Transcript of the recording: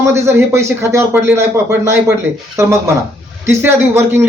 जर हे पैसे खात्यावर पडले नाही पडले तर मग म्हणा तिसऱ्या दिवस वर्किंग.